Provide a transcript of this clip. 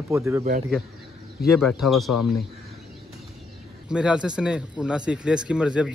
पौधे पे बैठ गया, ये बैठा हुआ सामने। मेरे ख्याल से इसने उड़ना सीख लिया, इसकी मर्जी अब।